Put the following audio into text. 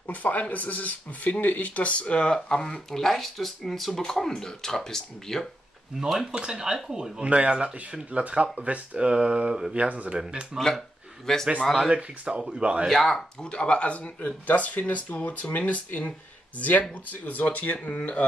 Und vor allem ist es, finde ich, das am leichtesten zu bekommende Trappistenbier. 9% Alkohol. Naja, ich finde La Trappe, West, wie heißen sie denn? Westmalle. Westmalle kriegst du auch überall. Ja, gut, aber also das findest du zumindest in sehr gut sortierten.